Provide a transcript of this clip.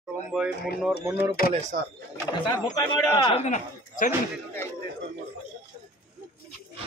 90, 300 రూపాయలు సార్. 33.